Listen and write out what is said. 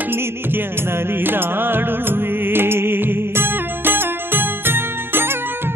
ನಿತ್ಯ ನಲಿದಾಡುವೆ.